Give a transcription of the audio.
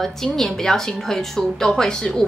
今年比较新推出都会是雾。